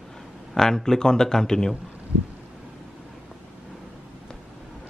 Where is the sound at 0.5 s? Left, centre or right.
Centre.